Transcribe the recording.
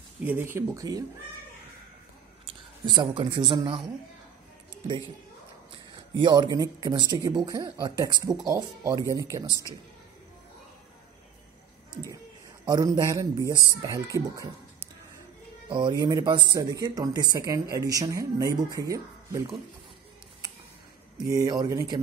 ये देखिए बुक है ये, जिससे आपको कंफ्यूजन ना हो। देखिए ये ऑर्गेनिक केमिस्ट्री की बुक है और text book of organic chemistry, ये अरुण बहल एंड BS बहल की बुक है। और ये मेरे पास देखिए 22nd addition है, नई बुक है ये बिल्कुल। ये ऑर्गेनिक।